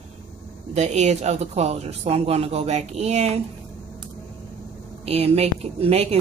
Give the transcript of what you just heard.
the edge of the closure. So I'm going to go back in and making